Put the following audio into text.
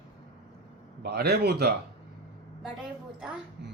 말해보다. 말해보다.